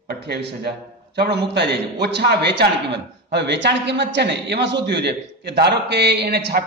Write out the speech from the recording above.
28,000. જો આપણે મૂકતા જઈએ છીએ. ઓછા વેચાણ કિંમત. હવે વેચાણ કિંમત છે ને એમાં શું થયું છે કે ધારો કે એને છાપી.